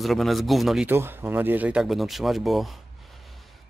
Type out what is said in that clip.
Zrobione z gównolitu. Mam nadzieję, że i tak będą trzymać, bo